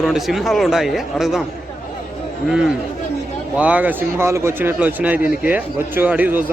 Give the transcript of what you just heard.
రెండు సింహాలు ఉన్నాయి, అడుగుదాం. బాగా సింహాలకు వచ్చినట్లు వచ్చినాయి దీనికి. బొచ్చు అడిగి చూద్దాం.